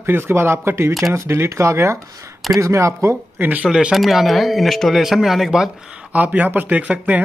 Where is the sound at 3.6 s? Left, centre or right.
Centre.